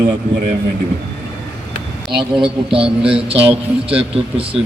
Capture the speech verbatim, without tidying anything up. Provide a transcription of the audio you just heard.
വാക്ക് പറയാൻ വേണ്ടി. ആഗോള കൂട്ടായ്മയുടെ ചാവക്കാട് ചാപ്റ്റർ പ്രസിഡന്റ്.